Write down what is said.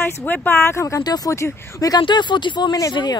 Guys, we're back and we can do a 44-minute video.